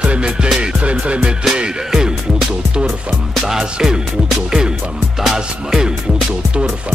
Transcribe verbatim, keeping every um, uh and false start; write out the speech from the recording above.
Tremedeira, trem, tremedeira. Eu, o Doutor Fantasma, eu, o do, eu, Fantasma, eu, o Doutor Fantasma.